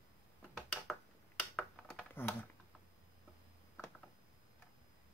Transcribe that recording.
Pardon.